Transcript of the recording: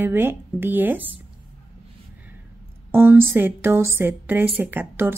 9, 10, 11, 12, 13, 14,